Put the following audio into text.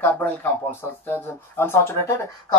Carbonyl compounds, such as unsaturated.